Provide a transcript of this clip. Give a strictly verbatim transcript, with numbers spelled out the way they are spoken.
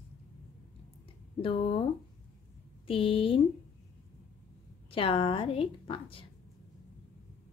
दो, तीन, चार, एक, पाँच।